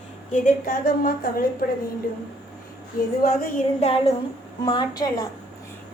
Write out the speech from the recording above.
எதற்காகம்மா கவலைப்பட வேண்டும்? எதுவாக இருந்தாலும் மாற்றலாம்.